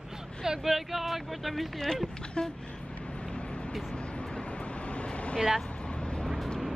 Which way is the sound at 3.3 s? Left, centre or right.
Left.